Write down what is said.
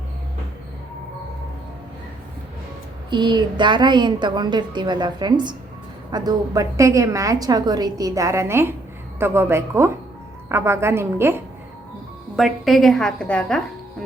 ಈ ದಾರ ಏನು ತಗೊಂಡಿರ್ತೀವಲ್ಲ ಫ್ರೆಂಡ್ಸ್, ಅದು ಬಟ್ಟೆಗೆ ಮ್ಯಾಚ್ ಆಗೋ ರೀತಿ ದಾರನೇ ತಗೋಬೇಕು. ಆವಾಗ ನಿಮಗೆ ಬಟ್ಟೆಗೆ ಹಾಕಿದಾಗ.